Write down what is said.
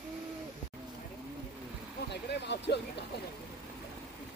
ใครก็ได้มาเอาเชือกนี้ก่อน